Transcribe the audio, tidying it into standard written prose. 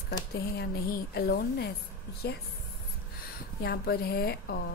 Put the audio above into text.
करते हैं या नहीं। अलोननेस, यस, यहाँ पर है।